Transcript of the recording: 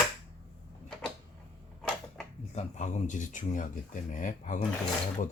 일단 박음질이 중요하기 때문에 박음질을 해보도록.